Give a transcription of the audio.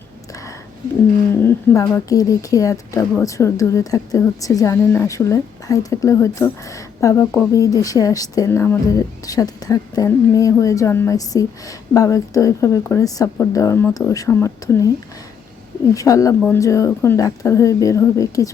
বাবাকে রেখে এতটা বছর দূরে থাকতে হচ্ছে জানে না আসলে। ভাই থাকলে হয়তো বাবা কবেই দেশে আসতেন, আমাদের সাথে থাকতেন। মেয়ে হয়ে জন্মাইছি, বাবাকে তো এভাবে করে সাপোর্ট দেওয়ার মতো সামর্থ্য নেই। ইনশাল্লাহ বোন যখন ডাক্তার হয়ে বের হবে কিছু।